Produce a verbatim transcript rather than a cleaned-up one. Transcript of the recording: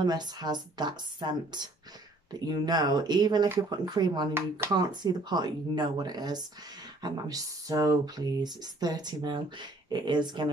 Elemis has that scent that you know, even if you're putting cream on and you can't see the pot, you know what it is. Um, I'm so pleased. It's thirty mil. It is gonna